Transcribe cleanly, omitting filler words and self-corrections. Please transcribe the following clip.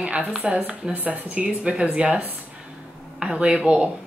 As it says, necessities, because yes, I label.